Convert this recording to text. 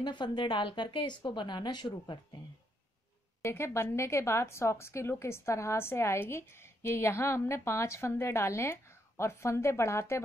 में फंदे डाल करके इसको बनाना शुरू करते हैं। देखें बनने के बाद सॉक्स की लुक इस तरह से आएगी। ये यहाँ हमने 5 फंदे डाले हैं और फंदे बढ़ाते।